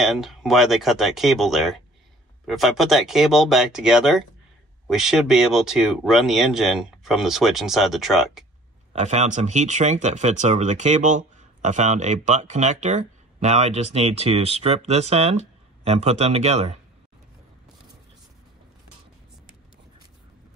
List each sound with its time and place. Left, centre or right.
0.0 s speech: centre
8.9 s speech: right